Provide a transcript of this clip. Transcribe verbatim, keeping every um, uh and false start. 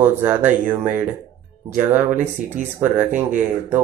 ज़्यादा ह्यूमिड जगह वाली सिटीज़ पर रखेंगे तो।